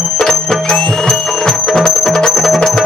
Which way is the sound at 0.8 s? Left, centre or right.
Left.